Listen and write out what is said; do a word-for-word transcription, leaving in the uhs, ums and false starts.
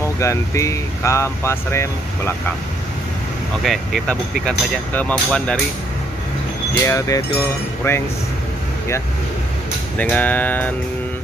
Ganti kampas rem belakang. Oke, kita buktikan saja kemampuan dari J L D Tool Wrench ya, dengan.